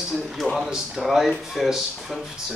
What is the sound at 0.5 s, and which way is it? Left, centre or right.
A man's voice, centre.